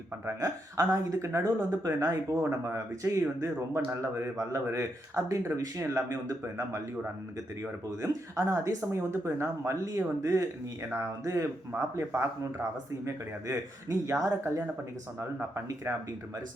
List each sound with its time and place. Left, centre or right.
0.3 s speech: right
7.9 s speech: right